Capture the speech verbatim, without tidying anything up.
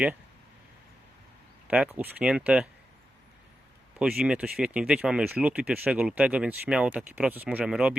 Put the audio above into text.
Tak, uschnięte. Po zimie to świetnie widać. Mamy już luty, pierwszego lutego, więc śmiało taki proces możemy robić.